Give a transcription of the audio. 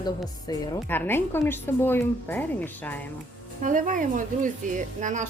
Сиру. Гарненько між собою перемішаємо. Наливаємо, друзі, на нашу